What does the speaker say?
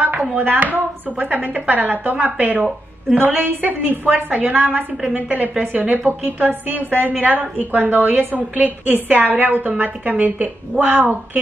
Acomodando supuestamente para la toma, pero no le hice ni fuerza, yo nada más simplemente le presioné poquito así, ustedes miraron, y cuando oyes un clic y se abre automáticamente. ¡Wow! ¡Qué